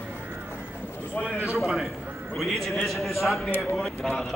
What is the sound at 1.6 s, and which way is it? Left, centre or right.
A man's voice, centre.